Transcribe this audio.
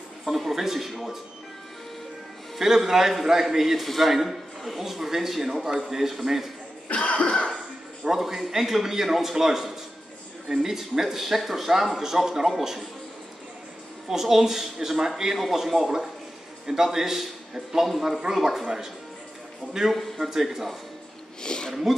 Van de provincies gehoord. Vele bedrijven dreigen mee hier te verdwijnen, uit onze provincie en ook uit deze gemeente. Er wordt op geen enkele manier naar ons geluisterd en niet met de sector samen gezocht naar oplossingen. Volgens ons is er maar één oplossing mogelijk en dat is het plan naar de prullenbak verwijzen. Opnieuw naar de tekentafel. Er moet